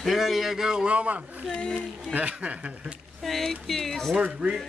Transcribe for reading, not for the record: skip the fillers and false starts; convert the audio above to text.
There you go, Wilma. Thank you. Thank you. Where's Rita?